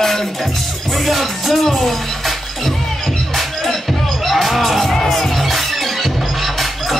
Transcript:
We got Zoom.